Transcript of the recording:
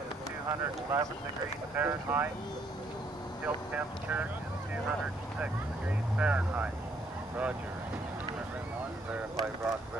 Is 211 degrees Fahrenheit. Tilt temperature is 206 degrees Fahrenheit. Roger. Instrument room 1, verify rock.